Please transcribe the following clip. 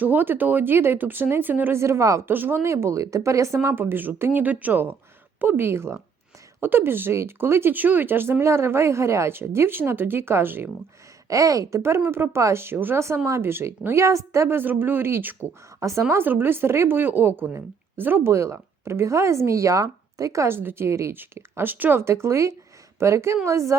Чого ти того діда й ту пшеницю не розірвав? То ж вони були. Тепер я сама побіжу, ти ні до чого. Побігла. Ото біжить. Коли ті чують, аж земля реве й гаряча. Дівчина тоді каже йому: "Ей, тепер ми пропащі, уже сама біжить. Ну я з тебе зроблю річку, а сама зроблюсь рибою окунем". Зробила. Прибігає змія та й каже до тієї річки: "А що, втекли?" Перекинулась за.